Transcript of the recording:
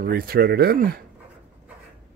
Rethread it in.